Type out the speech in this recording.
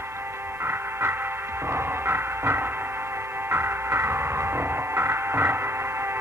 (no speech)